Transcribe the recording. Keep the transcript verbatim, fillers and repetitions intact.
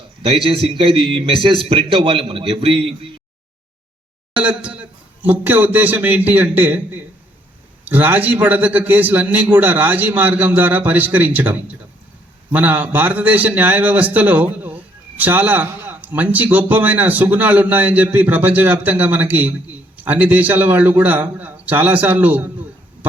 దయచేసి ఇంకా ఇది ఈ మెసేజ్ స్ప్రెడ్ అవ్వాలి మనకి ఎవ్రీ అదాలత్ ముఖ్య ఉద్దేశం ఏంటి అంటే రాజీ పడదగ్గ కేసులన్నీ కూడా రాజీ మార్గం ద్వారా పరిష్కరించడం. మన భారతదేశ న్యాయ వ్యవస్థలో చాలా మంచి గొప్పమైన సుగుణాలు ఉన్నాయని చెప్పి ప్రపంచవ్యాప్తంగా మనకి అన్ని దేశాల వాళ్ళు కూడా చాలాసార్లు.